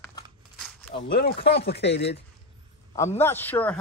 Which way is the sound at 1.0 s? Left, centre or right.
Left.